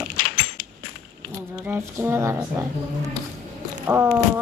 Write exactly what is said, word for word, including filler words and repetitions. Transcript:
नहीं, स्किन लगा रखा है। और।